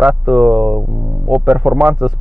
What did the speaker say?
O performanță.